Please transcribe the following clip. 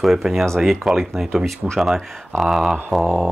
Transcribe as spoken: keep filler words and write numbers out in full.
Svoje peniaze, je kvalitné, je to vyskúšané a